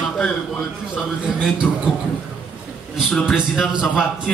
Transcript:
Appelle le collectif, ça veut dire Maître Coco. Monsieur le Président, nous avons acté.